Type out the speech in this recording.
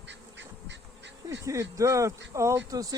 2, 4, 6,